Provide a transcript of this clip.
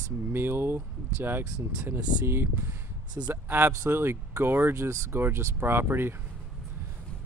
Mill, Jackson, Tennessee. This is an absolutely gorgeous, gorgeous property.